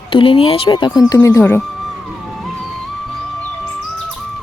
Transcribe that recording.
তুলে নিয়ে আসবে তখন তুমি ধরো।